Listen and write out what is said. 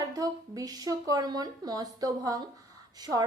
বিশ্বকর্মণ মস্তভং।